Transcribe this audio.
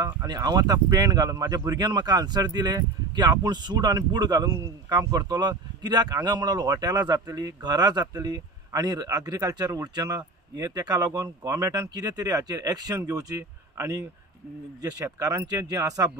आनी हांव आतां पेंट घालून म्हाज्या भुरग्यान म्हाका आन्सर दिले की आपूण सूट आनी बूट घालून काम करतलो, कित्याक हांगा म्हणून हॉटेलां जातली, घरां जातली आनी एग्रीकल्चर उरचें ना. हें तेका लागून गोवोरमेंटान कितें तरी हाचेर एक्शन घेवची आनी जे शेतकारांचें जें आसा.